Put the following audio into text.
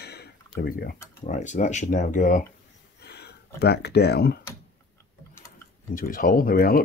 There we go. Right, so that should now go back down into its hole. There we are, look.